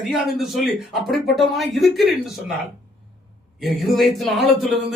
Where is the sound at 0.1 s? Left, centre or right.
Centre.